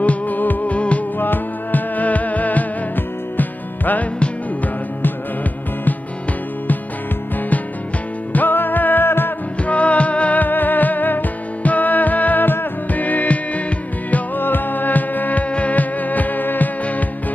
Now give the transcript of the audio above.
Why trying to run? Go ahead and try. Go ahead and live your life.